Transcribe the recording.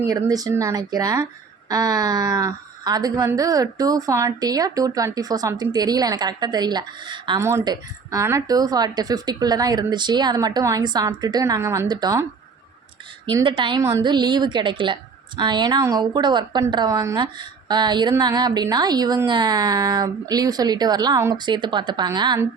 இருந்துச்சுன்னு நினைக்கிறேன். அதுக்கு வந்து 240யோ 224 சம்திங் தெரியல, எனக்கு கரெக்டாக தெரியல அமௌண்ட்டு. ஆனால் 240 50க்குள்ளே தான் இருந்துச்சு. அதை மட்டும் வாங்கி சாப்பிட்டுட்டு நாங்கள் வந்துட்டோம். இந்த டைம் வந்து லீவு கிடைக்கல. ஏன்னா அவங்க கூட ஒர்க் பண்ணுறவங்க இருந்தாங்க அப்படின்னா இவங்க லீவ் சொல்லிவிட்டு வரலாம், அவங்க சேர்த்து பார்த்துப்பாங்க.